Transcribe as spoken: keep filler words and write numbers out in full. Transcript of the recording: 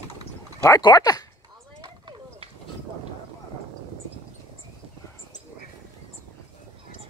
Vai, corta.